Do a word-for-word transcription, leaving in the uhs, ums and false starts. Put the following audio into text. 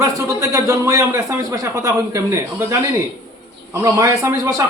আমরা ছোট থেকে জন্মই আমরা আসামিস ভাষা কথা কইম কেমনে? আমরা জানিনি। আমরা মা আসামিস ভাষা।